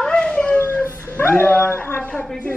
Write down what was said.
Yeah.